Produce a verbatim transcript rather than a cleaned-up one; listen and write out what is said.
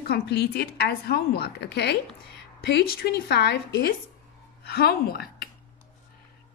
Complete it as homework, okay? Page twenty-five is homework.